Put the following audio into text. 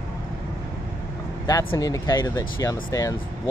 That's an indicator that she understands